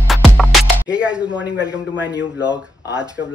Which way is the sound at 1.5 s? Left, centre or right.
Centre.